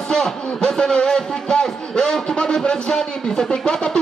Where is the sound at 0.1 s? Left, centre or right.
Centre.